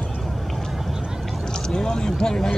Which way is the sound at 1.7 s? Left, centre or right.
Left.